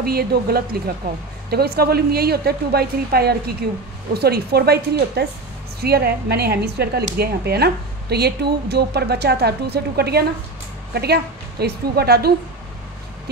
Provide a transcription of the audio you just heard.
ये दो गलत लिख रखा हो। देखो इसका वॉल्यूम यही होता है 2/3 पाई are की क्यूब, सॉरी 4/3 होता है, स्फीयर है, मैंने हेमिस्फीयर का लिख दिया यहाँ पे, है ना। तो ये 2 जो ऊपर बचा था, 2 से 2 कट गया ना, कट गया, तो इस 2 को हटा दूँ।